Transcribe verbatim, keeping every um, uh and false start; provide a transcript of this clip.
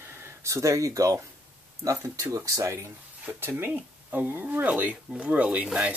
So there you go. Nothing too exciting, but to me, a really, really nice.